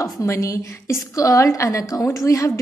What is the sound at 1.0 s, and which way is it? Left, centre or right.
A woman's voice, left.